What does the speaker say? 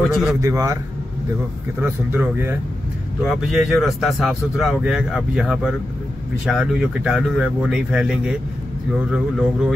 तरफ दीवार देखो कितना सुंदर हो गया है। तो अब ये जो रास्ता साफ सुथरा हो गया है, अब यहाँ पर विषाणु जो कीटाणु है वो नहीं फैलेंगे। जो लोग रोज।